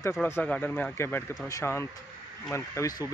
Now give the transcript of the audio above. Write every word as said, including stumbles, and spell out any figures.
तो थोड़ा सा गार्डन में आके बैठ के थोड़ा शांत मन, कभी सुबह।